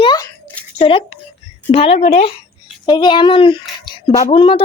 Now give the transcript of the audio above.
সেটা ভালো করে এই যে এমন বাবুর মতো।